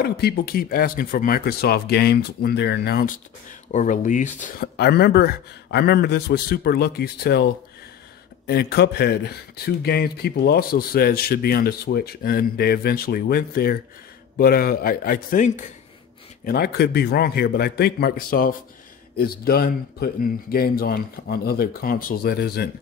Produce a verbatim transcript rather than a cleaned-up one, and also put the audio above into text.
Do people keep asking for Microsoft games when they're announced or released? I remember I remember this with Super Lucky's Tale and Cuphead, two games people also said should be on the Switch, and they eventually went there. But uh, I, I think, and I could be wrong here, but I think Microsoft is done putting games on, on other consoles that isn't.